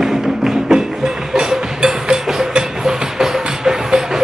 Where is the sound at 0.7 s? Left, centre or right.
Right.